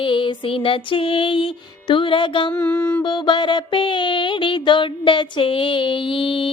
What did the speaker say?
చేసిన చేయి తురగంబు బరపేడి దొడ్డ చేయి.